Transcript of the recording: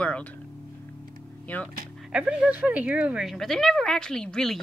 World. You know, everybody goes for the hero version, but they never actually really